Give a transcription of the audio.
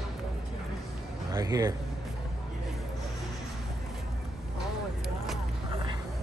Right here.